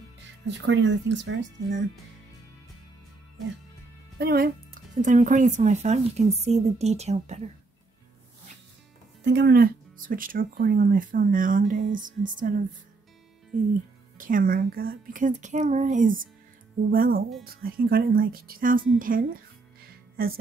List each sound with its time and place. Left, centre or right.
0.5 s speech: right
4.2 s a woman's voice: right
9.2 s speech: right
14.1 s a woman's voice: right